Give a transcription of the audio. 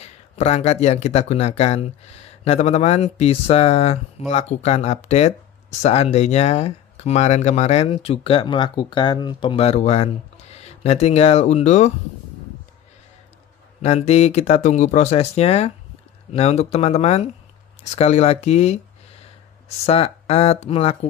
perangkat yang kita gunakan. Nah, teman-teman bisa melakukan update seandainya kemarin-kemarin juga melakukan pembaruan. Nah, tinggal unduh. Nanti kita tunggu prosesnya. Nah, untuk teman-teman, sekali lagi saat melakukan